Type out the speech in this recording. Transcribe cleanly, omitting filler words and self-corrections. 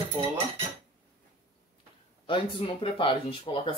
Cebola. Antes no preparo, a gente coloca